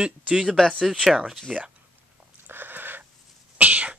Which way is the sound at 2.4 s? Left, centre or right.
Right.